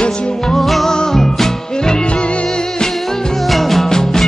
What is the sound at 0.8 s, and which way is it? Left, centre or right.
Music, centre.